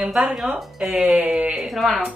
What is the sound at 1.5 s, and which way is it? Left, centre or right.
Speech, centre.